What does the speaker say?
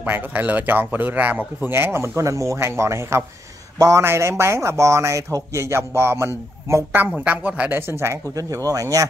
Bạn có thể lựa chọn và đưa ra một cái phương án là mình có nên mua hai bò này hay không. Bò này là em bán là bò này thuộc về dòng bò mình 100% có thể để sinh sản cô chú anh chị và các bạn nha.